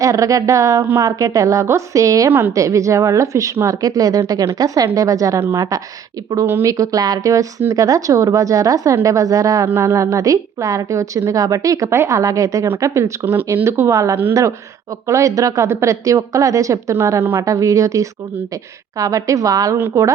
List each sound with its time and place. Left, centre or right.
0.0 s a woman's voice: right
6.4 s a woman's voice: right
6.7 s a woman's voice: right
9.6 s a woman's voice: right
17.4 s a woman's voice: right
19.9 s a woman's voice: right